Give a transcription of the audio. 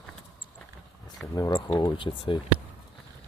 Якщо не враховуючи цей.